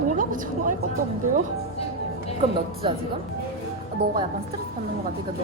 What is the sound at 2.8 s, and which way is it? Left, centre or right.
Speech, centre.